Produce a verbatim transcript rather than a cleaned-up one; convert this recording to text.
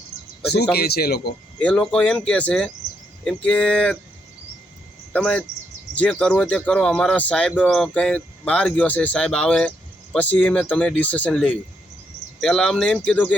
પછી શું કહે છે એ લોકો? એ લોકો એમ કહે છે એમ કે તમે જે કરવું હોય તે કરો, અમારા સાહેબ કંઈ બહાર ગયો છે, સાહેબ આવે પછી અમે તમે ડિસિઝન લેવી. પહેલાં અમને એમ કીધું કે.